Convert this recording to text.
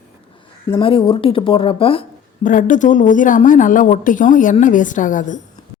இந்த மாதிரி உருட்டிட்டு போடுறப்ப ப்ரெட்டு தூள் உதிராமல் நல்லா ஒட்டிக்கும், எண்ணெய் வேஸ்ட் ஆகாது.